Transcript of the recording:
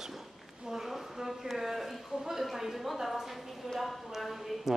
Bonjour. Donc, il demande d'avoir 5000 dollars pour l'arrivée.